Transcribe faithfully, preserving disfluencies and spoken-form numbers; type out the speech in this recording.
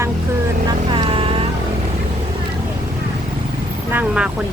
ลางคืนนะคะ นั่งมาคน